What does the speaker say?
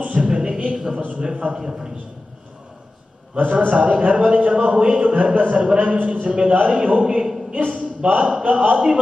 उससे पहले एक दफ़ा सूरह फातिहा पढ़ी जाए। मसलन सारे घर वाले जमा हुए, जो घर का सरबराह है उसकी जिम्मेदारी हो कि इस बात का आदि।